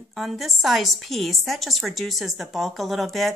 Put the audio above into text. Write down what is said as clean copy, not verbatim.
On this size piece, that just reduces the bulk a little bit.